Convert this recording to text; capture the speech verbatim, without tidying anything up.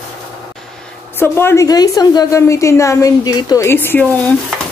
So, bali guys, ang gagamitin namin dito is yung